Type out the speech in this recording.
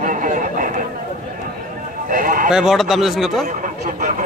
ভাই বড়টার দাম যাচ্ছেন কত?